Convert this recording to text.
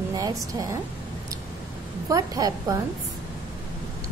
Next है, what happens.